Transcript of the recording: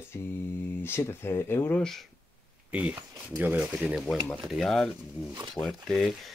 17 euros y yo veo que tiene buen material, fuerte.